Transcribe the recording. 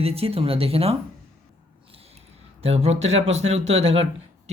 দিচ্ছি, তোমরা দেখে নাও। দেখো, প্রত্যেকটা প্রশ্নের উত্তর দেখো।